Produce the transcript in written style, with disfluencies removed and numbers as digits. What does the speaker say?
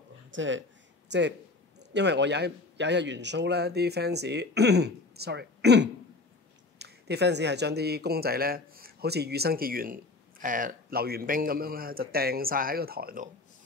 即係因為我有一日完 show 咧，啲 fans，sorry，啲 fans 係將啲公仔咧，好似羽生結弦溜完冰咁樣咧，就掟晒喺個台度。